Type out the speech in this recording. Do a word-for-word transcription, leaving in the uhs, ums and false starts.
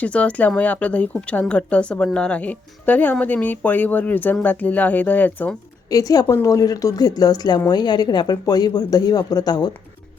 असल्यामुळे आपलं दही खूप छान घट्ट असं बनणार आहे. तर यामध्ये मी पळीभर विरजण घातलेलं आहे दह्याचं. येथे आपण दोन लिटर दूध घेतलं असल्यामुळे या ठिकाणी आपण पळीभर दही वापरत आहोत.